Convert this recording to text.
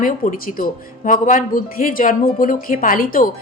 পরিচিত। ভগবান বুদ্ধের জন্ম উপলক্ষে পালিত।